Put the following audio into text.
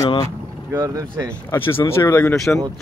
Gördüm seni. Açısını çevir de güneşten.